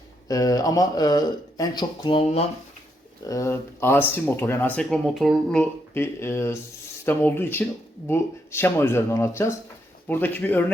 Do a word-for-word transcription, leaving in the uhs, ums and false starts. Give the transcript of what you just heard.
E, ama e, en çok kullanılan e, A C motor, yani asenkron motorlu bir e, sistem olduğu için bu şema üzerinden anlatacağız. Buradaki bir örnek.